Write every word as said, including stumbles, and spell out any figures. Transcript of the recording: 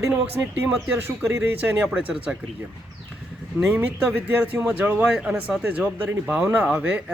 વર્ક્સની team અત્યારે શું કરી રહી છે એની આપણે ચર્ચા કરીએ. નિયમિતતા વિદ્યાર્થીઓમાં જળવાય અને સાથે જવાબદારીની ભાવના આવે.